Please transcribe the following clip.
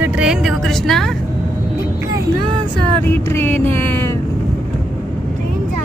Train देखो कृष्णा, कितना सारी ट्रेन है।